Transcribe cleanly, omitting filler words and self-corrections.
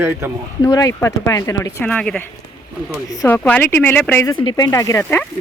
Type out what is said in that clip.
Item. 120 ರೂಪಾಯಿ ಅಂತ ನೋಡಿ, ಚೆನ್ನಾಗಿದೆ. 120. ಸೊ ಕ್ವಾಲಿಟಿ ಮೇಲೆ ಪ್ರೈಸಸ್ ಡಿಪೆಂಡ್ ಆಗಿರುತ್ತೆ.